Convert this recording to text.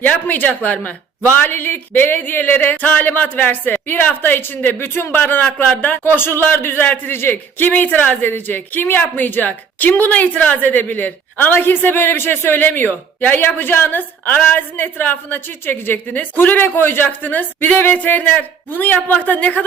Yapmayacaklar mı? Valilik belediyelere talimat verse bir hafta içinde bütün barınaklarda koşullar düzeltilecek. Kim itiraz edecek? Kim yapmayacak? Kim buna itiraz edebilir? Ama kimse böyle bir şey söylemiyor. Ya yapacağınız arazinin etrafına çit çekecektiniz. Kulübe koyacaktınız. Bir de veteriner. Bunu yapmakta ne kadar